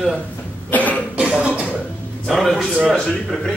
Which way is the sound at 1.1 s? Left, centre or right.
Centre.